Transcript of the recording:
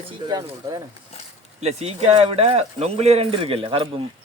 இல்ல சீக்காவை விட நொங்குலேயே ரெண்டு இருக்குல்ல கருப்பு.